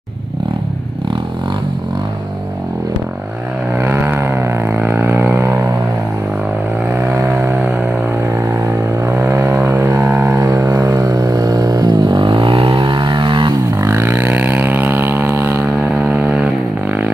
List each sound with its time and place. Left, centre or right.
3.7 s vehicle: right
7.0 s vehicle: right
7.3 s music: right
9.1 s vehicle: right
9.8 s music: right
10.4 s a sound: right
11.0 s vehicle: right
13.7 s vehicle: right
16.1 s vehicle: right